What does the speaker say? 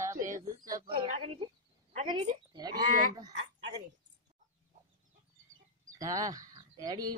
பேசுதப்பா. தேடி வந்த தேடி.